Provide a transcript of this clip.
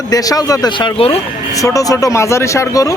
দেশাল জাতের ষাঁড় গরু, ছোট ছোট মাঝারি ষাঁড় গরু।